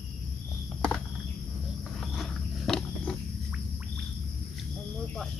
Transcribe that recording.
Omul.